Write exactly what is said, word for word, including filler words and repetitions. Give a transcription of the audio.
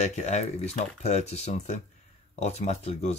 Take it out, if it's not paired to something, automatically goes.